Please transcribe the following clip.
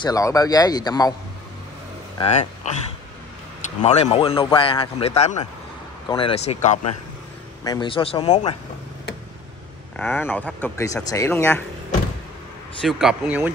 Xe lỗi báo giá gì cho mau. Đấy. Mẫu này mẫu Innova 2008 nè. Con này là xe cọp nè, mang biển số 61 nè. Đó, nội thất cực kỳ sạch sẽ luôn nha. Siêu cọp luôn nha quý.